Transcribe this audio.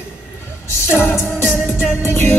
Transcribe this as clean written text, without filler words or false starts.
Stop.